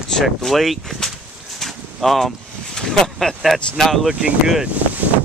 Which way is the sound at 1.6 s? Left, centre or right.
Centre.